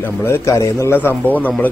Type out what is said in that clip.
നമ്മൾ കരയെന്നുള്ള സംഭവം നമ്മൾ